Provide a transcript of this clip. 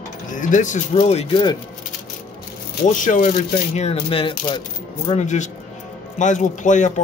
This is really good. We'll show everything here in a minute, but we're going to just might as well play up